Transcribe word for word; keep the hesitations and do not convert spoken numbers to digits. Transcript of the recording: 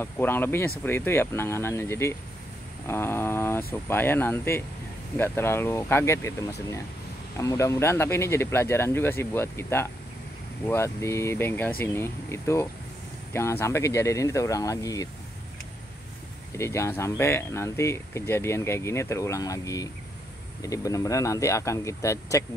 Kurang lebihnya seperti itu ya penanganannya. Jadi eh, supaya nanti nggak terlalu kaget gitu maksudnya. Nah, mudah-mudahan tapi ini jadi pelajaran juga sih buat kita, buat di bengkel sini itu jangan sampai kejadian ini terulang lagi gitu. Jadi jangan sampai nanti kejadian kayak gini terulang lagi. Jadi benar-benar nanti akan kita cek.